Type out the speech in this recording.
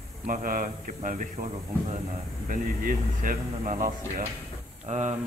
Maar ik heb mijn weg wel gevonden en ik ben nu hier in Zevende, mijn laatste jaar.